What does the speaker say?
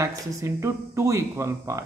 Axis into two equal parts.